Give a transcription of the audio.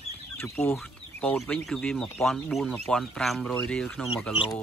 ចំពោះពោតវិញគឺវា1400 1500រៀលក្នុង1គីឡូ។